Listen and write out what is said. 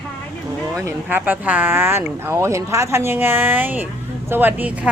โอ้เห็นพระประธานเอาเห็นพระทำยังไง สวัสดีค่ะ